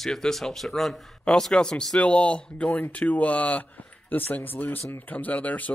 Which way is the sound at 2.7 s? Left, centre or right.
Left.